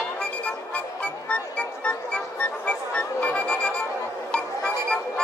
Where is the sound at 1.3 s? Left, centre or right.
Centre.